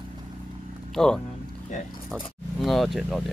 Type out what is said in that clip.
All right. Yeah. Okay. Not yet, not yet.